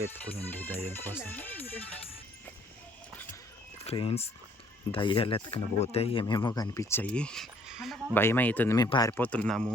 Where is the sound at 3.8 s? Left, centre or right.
Left.